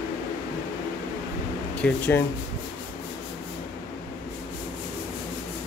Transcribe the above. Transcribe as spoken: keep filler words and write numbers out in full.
Kitchen.